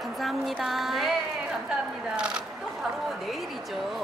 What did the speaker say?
감사합니다. 네, 감사합니다. 또 바로 내일이죠.